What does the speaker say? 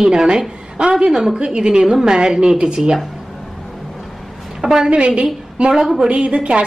മീനാണ്. ആദ്യം നമുക്ക് ഇതിനെ ഒന്ന് മാരിനേറ്റ് ചെയ്യാം. അപ്പൊ അതിനുവേണ്ടി മുളക് പൊടി, ഇത്.